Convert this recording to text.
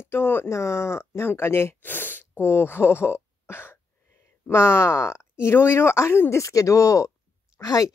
なんかね、こう、まあ、いろいろあるんですけど、はい。